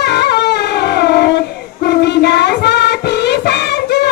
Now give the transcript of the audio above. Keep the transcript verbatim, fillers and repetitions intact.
कुदिना साथी।